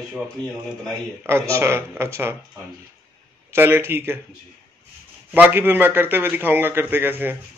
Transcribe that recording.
जो अपनी इन्होंने बनाई है। अच्छा। हाँ जी। चले ठीक है जी, बाकी फिर मैं करते हुए दिखाऊंगा करते कैसे हैं।